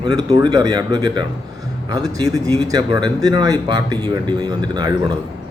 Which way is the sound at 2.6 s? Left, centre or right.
Centre.